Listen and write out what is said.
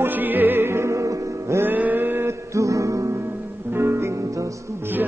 Cielo e tu in sto.